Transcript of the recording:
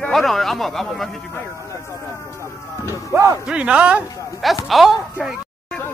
Hold on, I'm up. I'm gonna hit you back. 3-9? That's all?